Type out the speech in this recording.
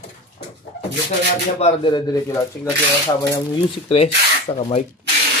Adjust lang natin yan para dire-diretso lang. Check natin ang kasama yung music rest sa mic.